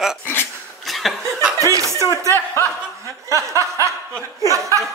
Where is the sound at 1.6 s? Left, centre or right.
Right.